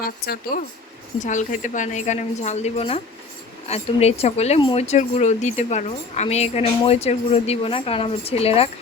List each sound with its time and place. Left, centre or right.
0.0 s a woman's voice: left